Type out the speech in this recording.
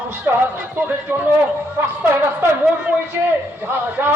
মানুষরা তোদের জন্য রাস্তায় রাস্তায় মোট বইছে। যা যা।